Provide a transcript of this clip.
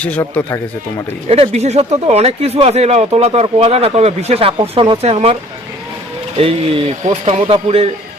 বিশেষত্ব থাকেছে তোমার এই? এটা বিশেষত্ব তো অনেক কিছু আছে, এগুলো অতলা তো আর কোয়া যায় না, তবে বিশেষ আকর্ষণ হচ্ছে আমার এই পোস্ট কামতাপুরের।